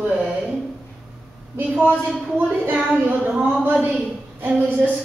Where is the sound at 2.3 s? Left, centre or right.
Right.